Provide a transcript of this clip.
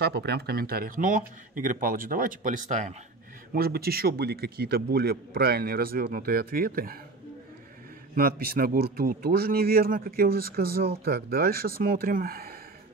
Прямо в комментариях. Но, Игорь Павлович, давайте полистаем. Может быть, еще были какие-то более правильные развернутые ответы. Надпись на гурту тоже неверно, как я уже сказал. Так, дальше смотрим.